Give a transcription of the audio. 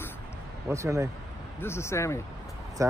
What's your name? This is Sammy.